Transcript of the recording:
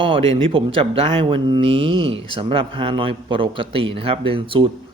เด่นที่ผมจับได้วันนี้สำหรับฮานอยปกตินะครับ เด่นสุด